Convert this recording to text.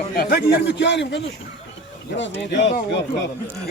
Peki 22 alayım kardeşim. Biraz otur. Yok yok yok.